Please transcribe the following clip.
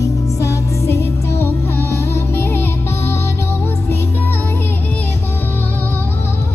ศักดิ์สิทธิ์เจ้าขาเมตตาหนูสิได้บ่